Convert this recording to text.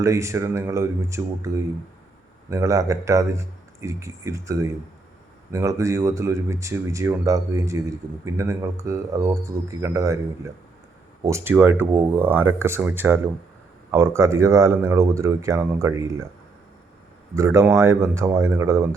ഈശ്വരൻ നിങ്ങളെ ഒരുമിച്ച് കൂട്ടുകയും നിങ്ങളെ അകറ്റാതെ ഇരുത്തുകയും നിങ്ങൾക്ക് ജീവിതത്തിൽ ഒരുമിച്ച് വിജയം ഉണ്ടാക്കുകയും ചെയ്തിരിക്കുന്നു. പിന്നെ നിങ്ങൾക്ക് അതോർത്ത് ദുഃഖിക്കേണ്ട കാര്യമില്ല. പോസിറ്റീവായിട്ട് പോവുക. ആരൊക്കെ ശ്രമിച്ചാലും അവർക്ക് അധികകാലം നിങ്ങളെ ഉപദ്രവിക്കാനൊന്നും കഴിയില്ല. ദൃഢമായ ബന്ധമായി നിങ്ങളുടെ ബന്ധം.